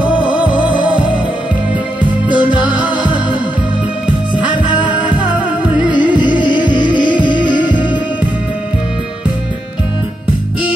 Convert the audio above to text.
떠난 사람을.